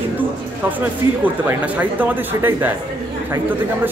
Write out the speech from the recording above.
কিন্তু সবসময় ফিল করতে পারি না। সাহিত্য আমাদের সেটাই দেয়। সাহিত্য থেকে আমরা।